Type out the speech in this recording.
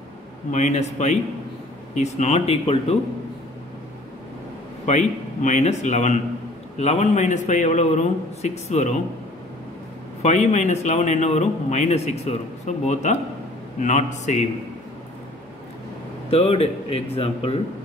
Minus 5 is not equal to 5 minus 11. 11 minus 5 எவ்வளோ வரும்? 6 வரும். 5 minus 11 என்ன வரும்? Minus 6 வரும். So both are not same. Third example.